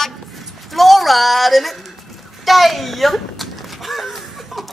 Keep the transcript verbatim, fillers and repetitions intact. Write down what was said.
Fluoride in it. Damn.